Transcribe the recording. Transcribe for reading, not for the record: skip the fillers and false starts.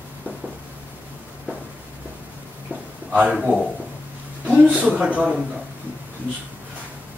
알고 분석할 줄 알아야 된다. 분석.